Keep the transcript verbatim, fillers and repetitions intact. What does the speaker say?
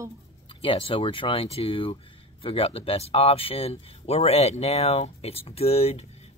Yeah, so we're trying to figure out the best option. Where we're at now, it's good.